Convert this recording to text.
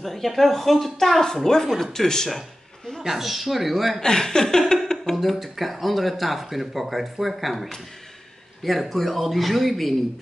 Je hebt wel een grote tafel hoor, voor de tussen. Ja, sorry hoor. We hadden ook de andere tafel kunnen pakken uit het voorkamertje. Ja, dan kon je al die zooi weer niet.